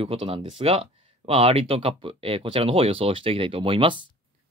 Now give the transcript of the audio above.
ことなんですが、まあ、アーリントンカップ、こちらの方を予想していきたいと思います。